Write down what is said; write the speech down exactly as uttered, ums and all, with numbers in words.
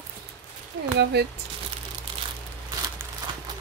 I love it.